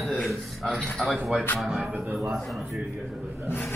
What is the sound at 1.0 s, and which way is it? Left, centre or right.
Speech, centre.